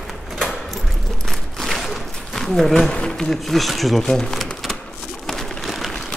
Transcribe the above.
Dzień dobry, idzie 33 zł.